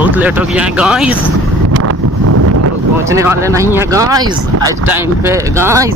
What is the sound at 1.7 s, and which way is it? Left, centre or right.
Wind noise, right.